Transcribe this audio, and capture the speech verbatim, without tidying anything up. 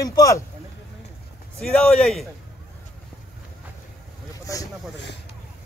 Simple, सीधा हो जाइए। मुझे पता है कितना पड़ रही है।